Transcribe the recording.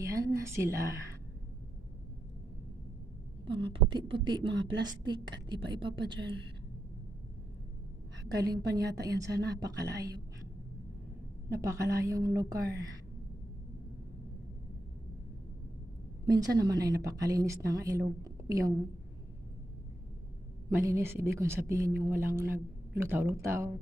Yan na sila. Mga puti-puti, mga plastic at iba-iba pa dyan. Galing pa yata yan sa napakalayo. Napakalayong lugar. Minsan naman ay napakalinis ng ilog. Yung malinis, ibig kong sabihin yung walang naglutaw-lutaw.